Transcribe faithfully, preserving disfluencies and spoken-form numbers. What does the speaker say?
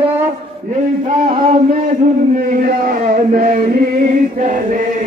निज़ाम दुनिया नहीं चलेगा।